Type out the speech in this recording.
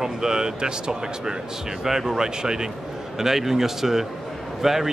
From the desktop experience, variable rate shading, enabling us to vary